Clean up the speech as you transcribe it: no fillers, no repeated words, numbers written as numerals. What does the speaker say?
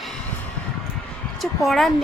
কিছু করার।